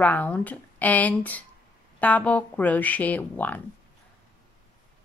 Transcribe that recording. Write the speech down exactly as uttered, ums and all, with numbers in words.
Round and double crochet one.